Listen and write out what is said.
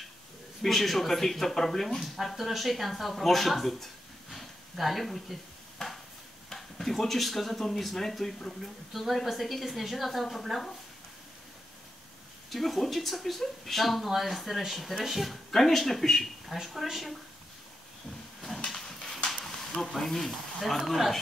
Пишешь о каких-то проблемах? Ar tu rašai ten savo problemas? Может быть. Gali būti. Ты хочешь сказать, он не знает твои проблемы? Tu nori pasakyti, jis nežino tavo problemų? Тебе хочется писать? Пиши. Tau norisi rašyti, rašyk. Конечно, пиши. Aišku, rašyk. Но пойми одну Bet suprask. вещь.